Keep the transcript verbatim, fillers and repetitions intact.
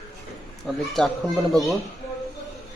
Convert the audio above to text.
आपले चाखून पण बघू.